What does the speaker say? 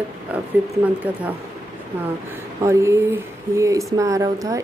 5th month का था। हाँ, और ये इसमें आ रहा था।